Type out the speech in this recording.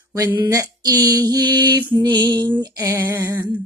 When the evening ends.